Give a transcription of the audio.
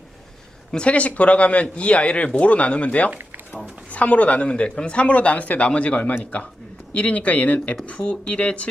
그럼 3개씩 돌아가면 이 아이를 뭐로 나누면 돼요? 3으로 나누면 돼. 그럼 3으로 나눴을 때 나머지가 얼마니까? 1이니까 얘는 F1의